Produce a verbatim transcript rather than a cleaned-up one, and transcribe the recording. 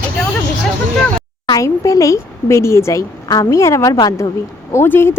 এটা আমাকে বিশ্বাস করতে হবে। টাইম পেলেই বেরিয়ে যাই আমি আর আমার বান্ধবী। ও যেহেতু।